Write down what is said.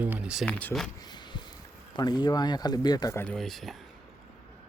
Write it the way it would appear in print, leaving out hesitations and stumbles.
જોવાની સેન્સ હોય, પણ એવા અહીંયા ખાલી 2% જ હોય છે.